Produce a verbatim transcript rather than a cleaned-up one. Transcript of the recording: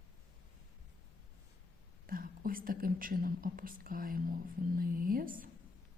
Так, ось таким чином опускаємо вниз.